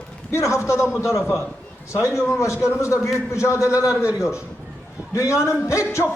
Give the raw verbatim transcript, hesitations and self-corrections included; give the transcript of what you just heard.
Bir haftadan bu tarafa Sayın Cumhurbaşkanımız da büyük mücadeleler veriyor. Dünyanın pek çok